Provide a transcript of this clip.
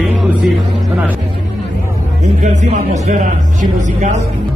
Inclusiv în încălzim atmosfera și muzical.